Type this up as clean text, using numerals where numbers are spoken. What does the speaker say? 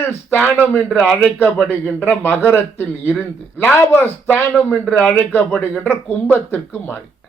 ஸ்தானம் என்று அழைக்கப்படுகின்ற மகரத்தில் இருந்து லாபஸ்தானம் என்று அழைக்கப்படுகின்ற கும்பத்திற்கு மாறிட்டார்.